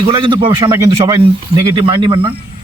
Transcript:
এগুলো কিন্তু প্রফেশনটা কিন্তু সবাই নেগেটিভ মাইন্ড নেবেন না।